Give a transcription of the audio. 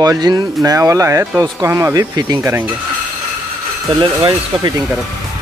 Oil engine नया वाला है तो उसको हम अभी फिटिंग करेंगे। चलो भाई इसको फिटिंग करो।